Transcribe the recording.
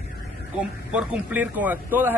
Por cumplir con todas